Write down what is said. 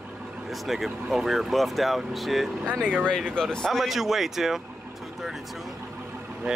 This nigga over here buffed out and shit. That nigga ready to go to sleep. How much you weigh, Tim? 232. Man,